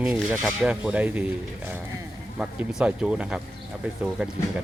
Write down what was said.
มีอยู่นะครับเด้อผู้ใดที่ มักกินซอยจุนะครับเอาไปสู่กันกินกัน